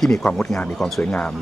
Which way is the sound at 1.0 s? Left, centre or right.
Left.